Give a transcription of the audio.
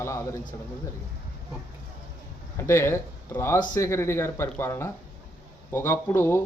ఆదరించడం కూడా జరిగింది. అంటే రాజశేఖర రెడ్డి గారి పరిపాలన ఒకప్పుడు.